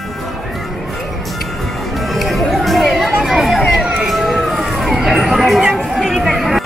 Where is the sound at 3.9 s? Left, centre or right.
Centre.